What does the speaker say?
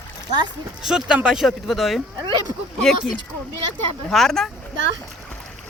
Класні. Що ти там бачила під водою? Рибку Які? полосочку біля тебе. Гарна? Да.